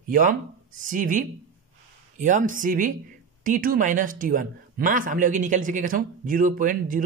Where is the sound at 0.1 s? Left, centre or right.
Right.